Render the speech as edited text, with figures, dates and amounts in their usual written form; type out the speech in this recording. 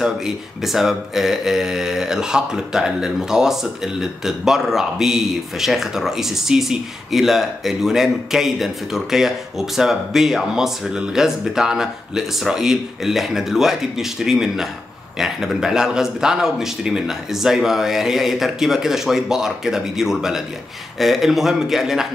إيه؟ بسبب الحقل بتاع المتوسط اللي تتبرع بيه فشاخة الرئيس السيسي إلى اليونان كيدا في تركيا، وبسبب بيع مصر للغاز بتاعنا لإسرائيل اللي إحنا دلوقتي بنشتريه منها. يعني إحنا بنبيع لها الغاز بتاعنا وبنشتريه منها، إزاي ما يعني هي تركيبه كده، شوية بقر كده بيديروا البلد يعني. المهم جه قال لنا إحنا.